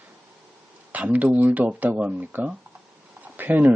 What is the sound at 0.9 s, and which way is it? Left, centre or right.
Speech, right.